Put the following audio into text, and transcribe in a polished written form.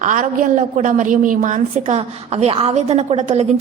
ఆరోగ్యంలో కూడా మరియు మీ మానసిక ఆవేదన కూడా.